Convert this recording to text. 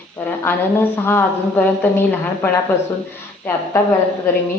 कारण अननस हा अजूनपर्यंत मी लहानपणापासून ते आत्तापर्यंत तरी मी.